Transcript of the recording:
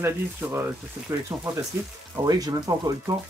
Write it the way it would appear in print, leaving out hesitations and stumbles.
À dire sur cette collection fantastique. Alors, vous voyez que j'ai même pas encore eu le temps.